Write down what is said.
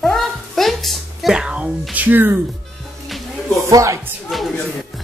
Thanks. Round 2. Fight.